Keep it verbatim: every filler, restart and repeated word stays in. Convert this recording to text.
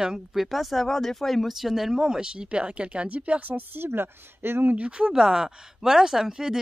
Vous pouvez pas savoir des fois émotionnellement, moi je suis hyper, quelqu'un d'hyper sensible et donc du coup bah voilà, ça me fait des